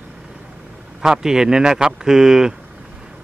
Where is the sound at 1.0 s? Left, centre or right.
Centre.